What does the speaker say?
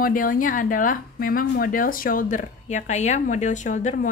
Modelnya adalah memang model shoulder ya Kak ya, model shoulder.